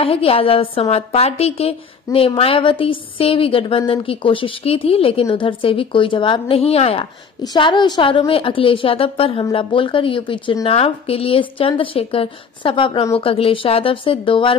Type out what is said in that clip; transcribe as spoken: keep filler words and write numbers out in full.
है कि आजाद समाज पार्टी के ने मायावती से भी गठबंधन की कोशिश की थी, लेकिन उधर से भी कोई जवाब नहीं आया। इशारों इशारों में अखिलेश यादव पर हमला बोलकर यूपी चुनाव के लिए चंद्रशेखर सपा प्रमुख अखिलेश यादव से दो बार।